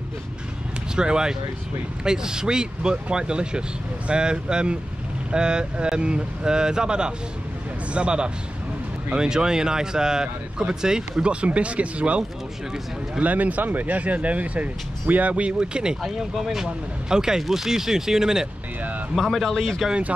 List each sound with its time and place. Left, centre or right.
0.9 s speech: centre
19.1 s a man's voice: centre